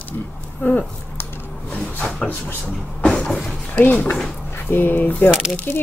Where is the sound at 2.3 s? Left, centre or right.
Left.